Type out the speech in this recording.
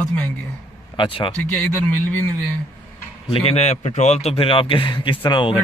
बहुत महंगे हैं। अच्छा। ठीक है, इधर मिल भी नहीं रहे हैं। लेकिन पेट्रोल तो फिर आपके किस तरह होगा?